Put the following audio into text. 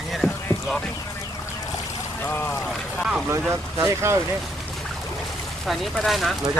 ผมเลยจะ นี่ข้าวอยู่นี่ ใส่นี้ไปได้นะ เลยจะ